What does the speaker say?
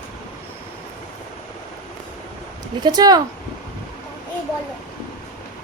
লিখেছো? এই বলো।